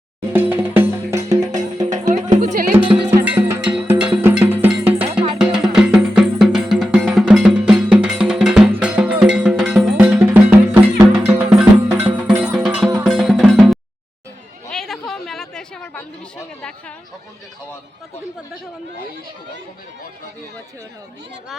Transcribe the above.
ওইটুকু ছেলে কিন্তু ছাড়তে পারবে না। পারবেও না। এই দেখো, মেলাতে এসে আমার বান্ধবীর সঙ্গে দেখা। কতদিন পর দেখা বান্ধবী? 2 বছর হবে।